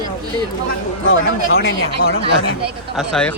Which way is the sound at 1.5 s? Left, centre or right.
Left.